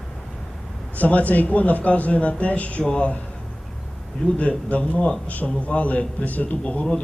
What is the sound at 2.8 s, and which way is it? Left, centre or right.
Speech, left.